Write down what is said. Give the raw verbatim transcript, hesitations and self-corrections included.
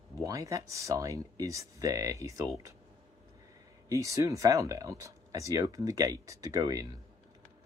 Why that sign is there, he thought. He soon found out as he opened the gate to go in.